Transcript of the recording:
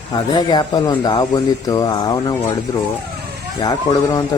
ಅದೇ ಗ್ಯಾಪಲ್ಲಿ ಒಂದು ಹಾವು ಬಂದಿತ್ತು. ಹಾವನ್ನ ಹೊಡೆದ್ರು. ಯಾಕೆ ಹೊಡೆದ್ರು ಅಂತ.